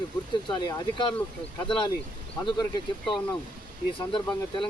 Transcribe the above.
గుర్తించాలి, అధికారులు కదలాలి. అందుకొరకే చెప్తా ఉన్నాం ఈ సందర్భంగా. తెలంగాణ.